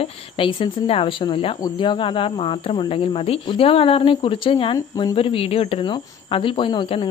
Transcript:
ലൈസൻസിന്റെ ആവശ്യമൊന്നുമില്ല. ഉദ്യോഗ ആധാർ മാത്രമുണ്ടെങ്കിൽ മതി. ഉദ്യോഗ ആധാറിനെ കുറിച്ച് ഞാൻ മുൻപൊരു വീഡിയോ ഇട്ടിരുന്നു. അതിൽ പോയി നോക്കിയാൽ.